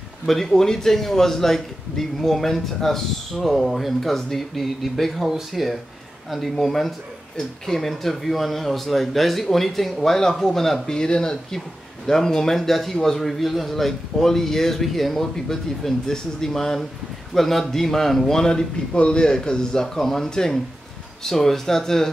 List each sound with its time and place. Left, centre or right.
0.3 s a man's voice: centre